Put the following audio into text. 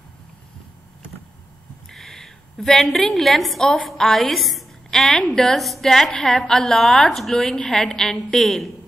Wandering lumps of ice and dust that have a large glowing head and tail.